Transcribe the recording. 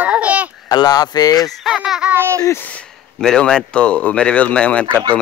अल्लाह हाफिज़। मेरे व्यूअर्स, मैं उम्मीद करता हूँ।